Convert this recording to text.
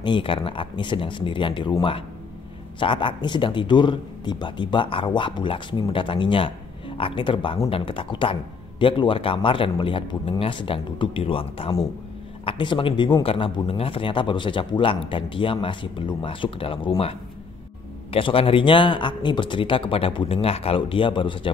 Agni karena Agni sedang sendirian di rumah. Saat Agni sedang tidur, tiba-tiba arwah Bu Laksmi mendatanginya. Agni terbangun dan ketakutan. Dia keluar kamar dan melihat Bu Nengah sedang duduk di ruang tamu. Agni semakin bingung karena Bu Nengah ternyata baru saja pulang dan dia masih belum masuk ke dalam rumah. Keesokan harinya, Agni bercerita kepada Bu Nengah kalau dia baru saja